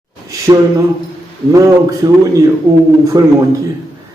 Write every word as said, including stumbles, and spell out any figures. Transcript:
Щойно на аукціоні у Фермонті.